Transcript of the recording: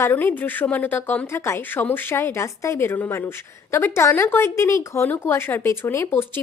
কারণে দৃশ্যমানতা কম থাকায় সমস্যায় রাস্তায় বেরোনো মানুষ। তবে টানা কয়েকদিন এই ঘন কুয়াশার পেছনে পশ্চিম।